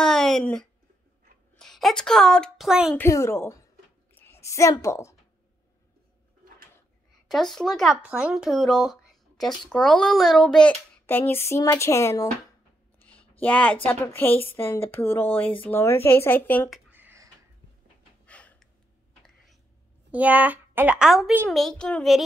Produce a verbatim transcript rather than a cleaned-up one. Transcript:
It's called Playing Poodle. Simple. Just look at Playing Poodle. Just scroll a little bit, then you see my channel. Yeah, it's uppercase, then the poodle is lowercase, I think. Yeah, and I'll be making videos.